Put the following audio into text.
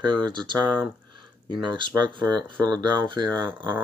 Periods of time. You know, expect for Philadelphia.